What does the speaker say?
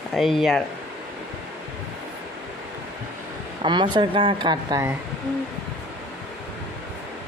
अरे यार, मच्छर कहाँ काटता है?